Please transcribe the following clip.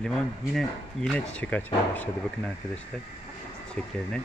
Limon yine çiçek açmaya başladı. Bakın arkadaşlar çiçeklerine.